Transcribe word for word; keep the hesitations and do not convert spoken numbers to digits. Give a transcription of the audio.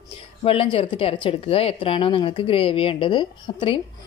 വെള്ളം ചേർത്തിട്ട് അരച്ചെടുക്കുക. എത്രയാണോ നിങ്ങൾക്ക് ഗ്രേവി വേണ്ടത് അത്രയും.